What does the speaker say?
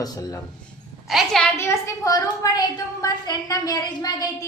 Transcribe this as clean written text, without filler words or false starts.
વસલ્લમ. અરે, 4 દિવસથી ફરું, પણ એ તો હું મારા ફ્રેન્ડના મેરેજમાં ગઈ હતી.